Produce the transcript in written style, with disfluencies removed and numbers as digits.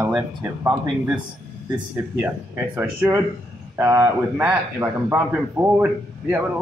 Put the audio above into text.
Left hip, bumping this hip here. Okay, so I should, with Matt, if I can bump him forward, be able to